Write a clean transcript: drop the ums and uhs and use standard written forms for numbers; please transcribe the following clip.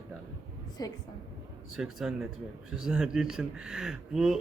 80. 80 net benim. Söz verdiği için bu.